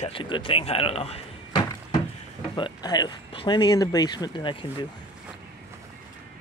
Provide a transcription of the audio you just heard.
That's a good thing. I don't know. But I have plenty in the basement that I can do.